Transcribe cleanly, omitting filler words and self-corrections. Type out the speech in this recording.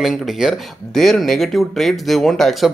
Linked here, their negative traits they won't accept.